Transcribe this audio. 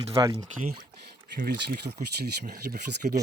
Dwa linki. Musimy wiedzieć, ile ich tu wpuściliśmy, żeby wszystkie.